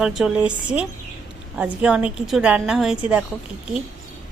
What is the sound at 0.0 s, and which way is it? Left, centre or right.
A woman's voice, centre.